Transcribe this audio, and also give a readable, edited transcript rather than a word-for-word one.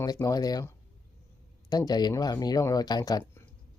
เล็กน้อยแล้ว ท่านจะเห็นว่ามีร่องรอยการกัด